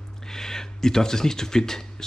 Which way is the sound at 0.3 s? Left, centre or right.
Centre.